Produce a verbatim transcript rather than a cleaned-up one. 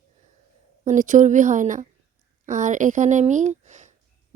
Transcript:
মানে চর্বি হয় না। আর এখানে আমি।